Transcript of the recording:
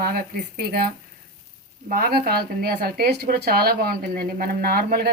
బాగా క్రిస్పీగా బాగా కాలుతుంది. అసలు టేస్ట్ కూడా చాలా బాగుంటుందండి. మనం నార్మల్గా.